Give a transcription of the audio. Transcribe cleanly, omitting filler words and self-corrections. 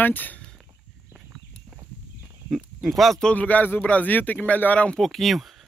Em quase todos os lugares do Brasil tem que melhorar um pouquinho.